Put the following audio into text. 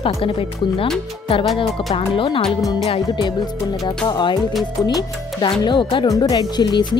పక్కన పెట్టుకుందాం. తర్వాత ఒక ప్యాన్లో 4 నుండి 5 టేబుల్ స్పూన్ల దాకా ఆయిల్ తీసుకుని దానిలో ఒక 2 రెడ్ చిల్లీస్ని